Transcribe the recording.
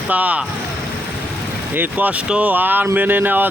এই কষ্ট আর মেনে নেওয়া।